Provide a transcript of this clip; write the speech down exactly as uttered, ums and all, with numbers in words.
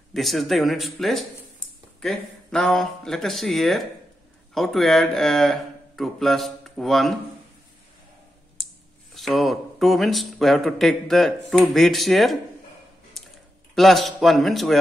This is the units place. Okay, now let us see here how to add uh, two plus one. So two means we have to take the two beads here, plus one means we